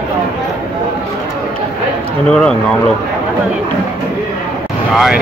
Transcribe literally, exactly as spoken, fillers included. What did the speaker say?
Cái nước rất là ngon luôn. Rồi.